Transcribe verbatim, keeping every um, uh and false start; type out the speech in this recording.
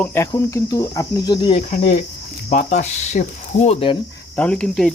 এখন কিন্তু আপনি যদি এখানে বাতাসে ফুয়ো দেন তাহলে কিন্তু এই।